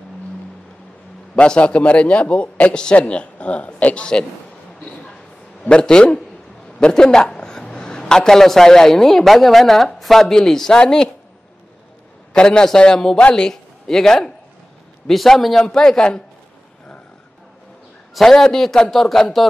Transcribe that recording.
Bahasa kemarinnya, Bu, actionnya. Ha, action. Bertindak. Ah, kalau saya ini bagaimana? Fabilisanih. Karena saya mubaligh, ya kan? Bisa menyampaikan. Saya di kantor-kantor.